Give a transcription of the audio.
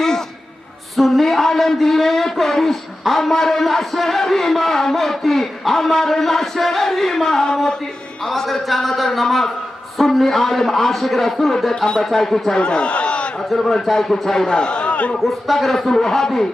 সুন্নি আলেম দিয়ে করিস আমার লাশের ইমামতি, আমার লাশের ইমামতি। আমাদের জানাজার নামাজ সুন্নি আলেম আশিক রাসূল দেখ, আমরা চাই কি চাই না? আসলে বলেন, চাই কি চাই না? কোন গুস্তাখ রাসূল ওয়াহাবি।